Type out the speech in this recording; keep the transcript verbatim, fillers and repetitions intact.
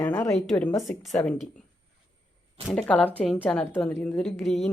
ആണ്. റേറ്റ് വരുമ്പോൾ six seventy. അതിന്റെ കളർ ചേഞ്ചാണ് അടുത്ത് വന്നിരിക്കുന്നത്. ഇതൊരു ഗ്രീൻ.